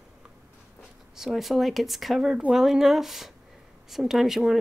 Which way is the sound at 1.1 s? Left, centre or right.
Centre.